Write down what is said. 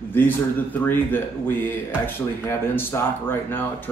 These are the three that we actually have in stock right now at